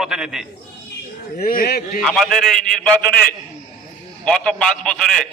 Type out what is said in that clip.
প্রতিনিধি। আমাদের এই নির্বাচনে গত 5 বছরে।